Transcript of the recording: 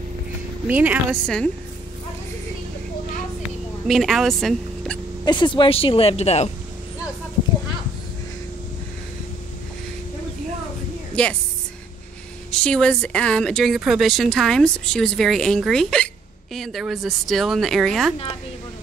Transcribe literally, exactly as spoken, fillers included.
Me and Allison. Oh, this isn't even the full house anymore. Me and Allison. This is where she lived, though. No, it's not the full house. There was more over here. Yes. She was, um, during the Prohibition times, she was very angry. And there was a still in the area. I would not be able to.